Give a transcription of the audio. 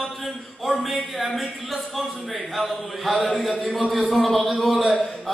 Doctrine or make less concentrate. Hallelujah. Hallelujah. തീമോത്തിയോസിനോട് പറഞ്ഞതുപോലെ.